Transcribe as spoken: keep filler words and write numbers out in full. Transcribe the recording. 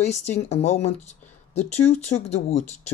Wasting a moment, the two took the wood.